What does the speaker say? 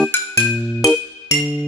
(no speech)